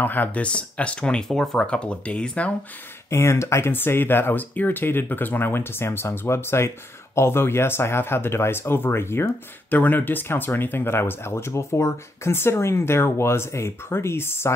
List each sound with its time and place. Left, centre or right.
0.0 s speech: left
3.1 s speech: left